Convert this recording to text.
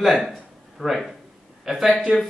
Length, right? Effective.